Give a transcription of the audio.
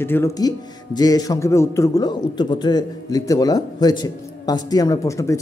সেটি হলো কি, যে সংক্ষেপে উত্তরগুলো উত্তরপত্রে লিখতে বলা হয়েছে। 5টি আমরা প্রশ্ন পেয়েছি।